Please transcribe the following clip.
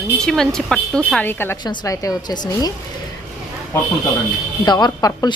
మంచి మంచి పట్టు శారీ కలెక్షన్స్ అయితే వచ్చేసినాయి. పర్పుల్ కలర్ అండి. Dark purple.